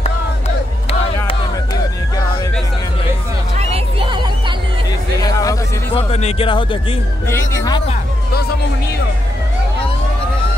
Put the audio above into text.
Ya te he metido, ni siquiera a ver quién es. A ver si es el alcalde. Sí, es a vos que te importa, ni siquiera sos de aquí. Bien, Japa, todos somos unidos.